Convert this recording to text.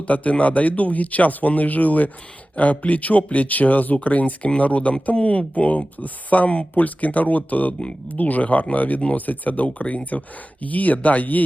Надо. І довгий час вони жили пліч-опліч з українським народом. Тому сам польський народ дуже гарно відноситься до українців. Є, да, є.